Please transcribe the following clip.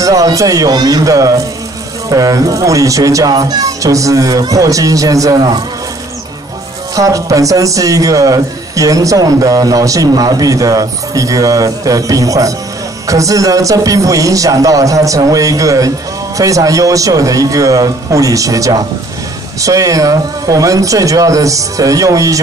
知道最有名的物理学家就是霍金先生啊，他本身是一个严重的脑性麻痹的一个病患，可是呢，这并不影响到他成为一个非常优秀的一个物理学家。所以呢，我们最主要的用意。